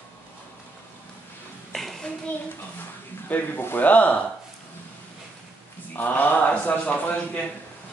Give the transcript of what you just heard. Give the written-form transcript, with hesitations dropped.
Baby. Baby 볼 거야? 아, 알았어, 알았어. 아빠가 해줄게.